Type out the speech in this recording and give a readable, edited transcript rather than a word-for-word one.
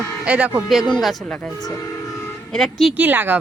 এই দেখো বেগুন গাছও লাগাইছে। এরা কি কি লাগাবে?